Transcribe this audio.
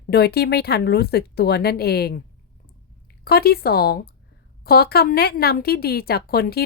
โดยที่ไม่ทันรู้สึกตัวนั่นเอง ข้อที่ 2 ขอคำแนะนำที่ดีจากคนที่